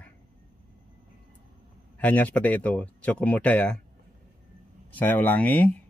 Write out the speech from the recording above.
Hanya seperti itu, cukup mudah ya. Saya ulangi.